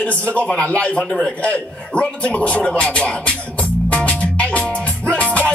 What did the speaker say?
This is the governor live on the rec. Hey, run the thing, we go show them what I want. Hey, Red.